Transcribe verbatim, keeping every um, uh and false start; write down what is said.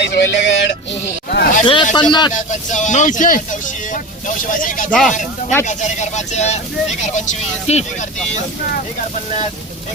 ए पन्नास, नऊशे, नऊशे, नऊशे पाच, एक दहा, हजार, एक हजार, एक हजार पाच, एक हजार पंचवीस, तीस. एक हजार तीस, एक हजार पन्नास.